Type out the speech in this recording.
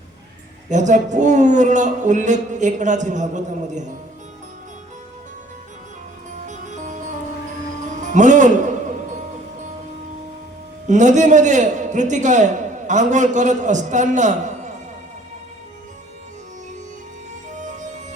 याचा पूर्ण उल्लेख एकनाथी भागवतामध्ये आहे. म्हणून नदीमध्ये कृतिकाय आंघोळ करत असताना.